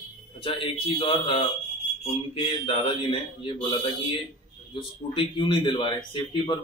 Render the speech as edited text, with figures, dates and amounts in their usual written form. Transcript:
अच्छा, एक चीज और, उनके दादाजी ने ये बोला था कि ये जो स्कूटी क्यों नहीं दिलवा रहे, सेफ्टी पर।